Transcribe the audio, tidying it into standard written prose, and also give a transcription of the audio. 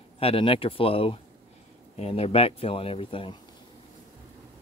Had a nectar flow, and they're backfilling everything.